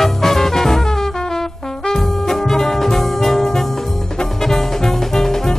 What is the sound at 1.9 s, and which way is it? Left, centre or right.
Brass instrument, centre.